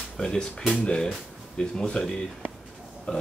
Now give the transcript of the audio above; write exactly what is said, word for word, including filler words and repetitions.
When there's pain there, there's most likely.